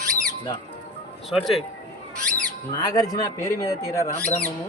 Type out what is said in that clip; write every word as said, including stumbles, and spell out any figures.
దా. Start చేయి. నాగార్జున పేరు మీద తీరా రామబ్రహ్మము.